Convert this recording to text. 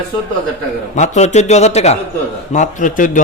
14,000 টাকা। মাত্র 14,000 টাকা। 14,000। মাত্র 14।